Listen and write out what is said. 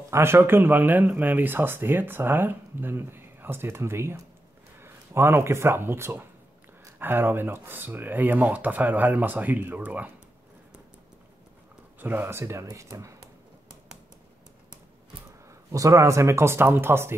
Han kör kundvagnen med en viss hastighet så här. Den hastigheten V. Och han åker framåt så. Här har vi något, i en mataffär och här är en massa hyllor då. Så rör han sig i den riktningen. Och så rör han sig med konstant hastighet.